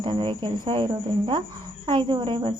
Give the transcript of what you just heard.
ಅಂತಂದರೆ ಕೆಲಸ ಇರೋದ್ರಿಂದ 5:30 ಬಸ್.